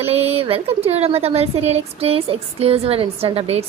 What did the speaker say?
Welcome to நம்ம Tamil serial express exclusive and instant updates.